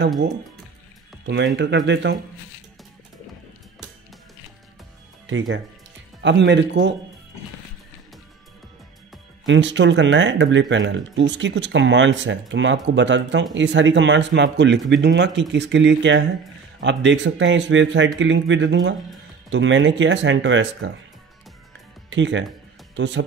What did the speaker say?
वो तो मैं एंटर कर देता हूँ। ठीक है, अब मेरे को इंस्टॉल करना है WPanel, तो उसकी कुछ कमांड्स हैं तो मैं आपको बता देता हूँ। ये सारी कमांड्स मैं आपको लिख भी दूंगा कि किसके लिए क्या है, आप देख सकते हैं, इस वेबसाइट की लिंक भी दे दूंगा। तो मैंने किया CentOS का, ठीक है। तो सब।